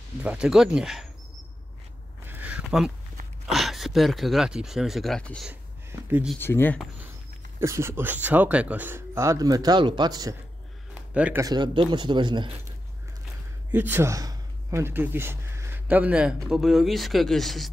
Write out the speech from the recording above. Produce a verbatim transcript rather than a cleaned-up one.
Dwa tygodnie. Mam ach, sperkę gratis, myślałem, że gratis. Widzicie, nie? Jest już ostrzałka jakaś. A do metalu, patrzcie. Perka sobie do domu sobie wezmę. I co? Mam takie jakieś dawne pobojowisko, jakieś.